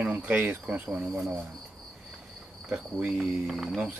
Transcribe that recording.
Non crescono, insomma non vanno avanti. Per cui non